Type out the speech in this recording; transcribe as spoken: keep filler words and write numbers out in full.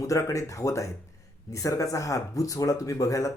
समुद्राकडे धावत आहेत. निसर्गाचा हा अद्भुत सोहळा तुम्ही बघायला.